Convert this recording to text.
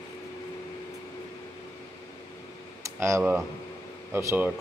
I have a episode of